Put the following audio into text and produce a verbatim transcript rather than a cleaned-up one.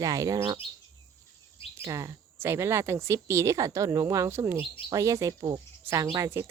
ดายเด้อเนาะ ก็ใส่เวลาตั้งสิบปีที่ค่ะต้นมะม่วงซุ่มนี่พอยายใส่ปลูกสร้างบ้านเสร็จ